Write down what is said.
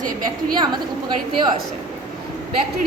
যে ব্যাকটেরিয়া আমাদের উপকারিতেও আসে। ব্যাকটেরিয়া।